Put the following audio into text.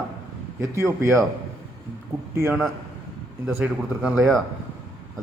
Ethiopia. குட்டியான இந்த side கொடுத்துருக்கான் இல்லையா?